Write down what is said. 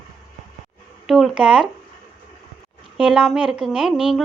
Tool care எல்லாமே இருக்குங்க. நீங்களும்.